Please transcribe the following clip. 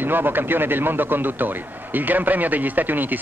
Il nuovo campione del mondo conduttori. Il Gran Premio degli Stati Uniti.